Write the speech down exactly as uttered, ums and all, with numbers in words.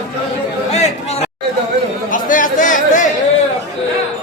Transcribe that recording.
আস্তে আস্তে আস্তে।